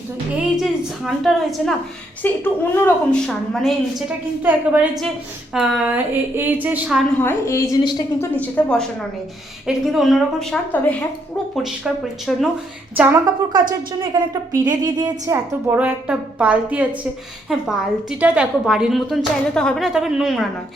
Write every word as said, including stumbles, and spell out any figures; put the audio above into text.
তো এই যে শানটা রয়েছে না, সে একটু অন্যরকম শান, মানে নিচেটা কিন্তু একেবারে যে এই যে শান হয় এই জিনিসটা কিন্তু নিচেতে বসানো নেই, এটা কিন্তু অন্যরকম শান। তবে হ্যাঁ, পুরো পরিষ্কার পরিচ্ছন্ন। জামা কাপড় কাচার জন্য এখানে একটা পিঁড়ে দিয়ে দিয়েছে, এত বড় একটা বালতি আছে। হ্যাঁ, বালতিটা দেখো বাড়ির মতন চাইলে তো হবে না, তবে নোংরা নয়।